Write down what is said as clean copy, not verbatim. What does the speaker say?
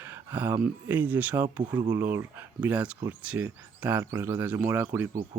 এই যে সব পুকুরগুলোর বিরাজ করছে। তারপরে হলো মোড়াকড়ি পুকুর।